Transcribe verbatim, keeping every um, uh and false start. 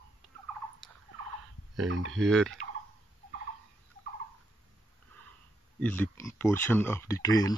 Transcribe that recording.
And here is the portion of the trail.